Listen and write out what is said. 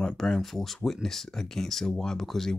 Right, bearing false witness against her. Why? Because they